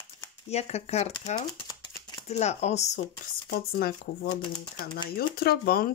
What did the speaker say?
Jaka karta dla osób spod znaku wodnika na jutro bądź